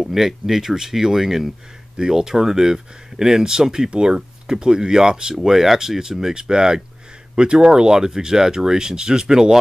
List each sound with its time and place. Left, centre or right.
0.0 s speech: centre